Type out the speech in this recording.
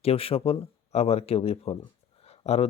কেউ সফল, আবার কেউ বিফল। আরও।